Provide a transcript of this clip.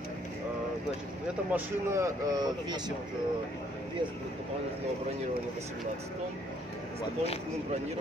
Значит, эта машина весит без дополнительного бронирования 18 тонн. С дополнительным бронированием.